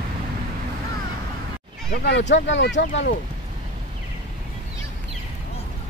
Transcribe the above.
Chócalo, chócalo, chócalo.